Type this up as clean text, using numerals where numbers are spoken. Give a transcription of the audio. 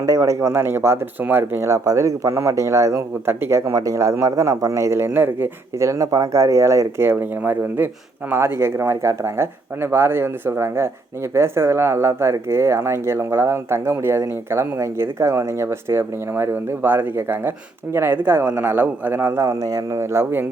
சண்டை வடைக்கு வந்தால் நீங்கள் பார்த்துட்டு சும்மா இருப்பீங்களா? பதிலுக்கு பண்ண மாட்டீங்களா? எதுவும் தட்டி கேட்க மாட்டீங்களா? அது மாதிரி தான் நான் பண்ணேன். இதில் என்ன இருக்குது? இதில் என்ன பணக்கார ஏழை இருக்குது அப்படிங்கிற மாதிரி வந்து நம்ம ஆதி கேட்குற மாதிரி காட்டுறாங்க. உடனே பாரதி வந்து சொல்கிறாங்க, நீங்கள் பேசுகிறதெல்லாம் நல்லா தான் இருக்குது, ஆனால் இங்கே உங்களால் தங்க முடியாது, நீங்கள் கிளம்புங்க, இங்கே எதுக்காக வந்தீங்க ஃபஸ்ட்டு அப்படிங்கிற மாதிரி வந்து பாரதி கேட்காங்க. இங்கே நான் எதுக்காக வந்தேன்? நான் லவ், அதனால தான் வந்தேன். என் லவ்.